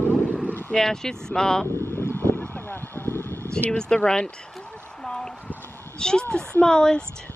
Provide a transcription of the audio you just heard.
Yeah, she's small. She was the runt. She was the runt. She's the smallest. She's the smallest.